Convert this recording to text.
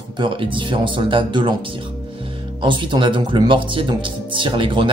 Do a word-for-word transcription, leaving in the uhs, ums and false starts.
Troopers et différents soldats de l'Empire. Ensuite, on a donc le mortier, donc qui tire les grenades.